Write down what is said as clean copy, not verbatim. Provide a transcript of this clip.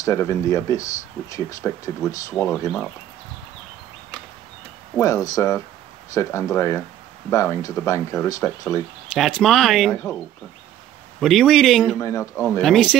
Instead of in the abyss which he expected would swallow him up. "Well, sir," said Andrea, bowing to the banker respectfully. That's mine. I hope. What are you eating? You may not only Let me see.